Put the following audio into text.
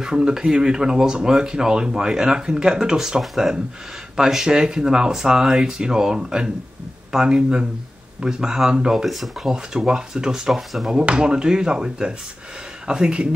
From the period when I wasn't working all in white, and I can get the dust off them by shaking them outside, you know, and banging them with my hand or bits of cloth to waft the dust off them. I wouldn't want to do that with this. I think it